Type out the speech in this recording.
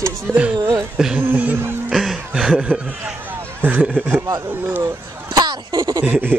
It's love. I'm about the little powder.